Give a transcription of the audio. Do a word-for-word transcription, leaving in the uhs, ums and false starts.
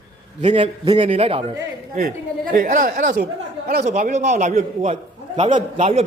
လင်ငယ်လင်ငယ်နေလိုက်တာပဲအေးအေးအဲ့ဒါအဲ့ဒါဆိုအဲ့ဒါဆိုဘာဖြစ်လို့ငါ့ကိုလာပြီးတော့ဟိုကလာပြီးတော့လာပြီးတော့။